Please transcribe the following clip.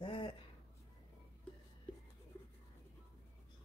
That.